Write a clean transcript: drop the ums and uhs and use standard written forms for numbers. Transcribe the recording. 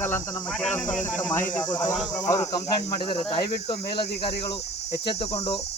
ಅಂತ ನಮ್ಮ KRS ಪಕ್ಷಕ್ಕೆ ಮಾಹಿತಿ ಕೊಟ್ಟು ಅವರು ಕಂಪ್ಲೇಂಟ್ ಮಾಡಿದ್ದಾರೆ. ದಯವಿಟ್ಟು ಮೇಲಧಿಕಾರಿಗಳು ಎಚ್ಚೆತ್ತುಕೊಂಡು.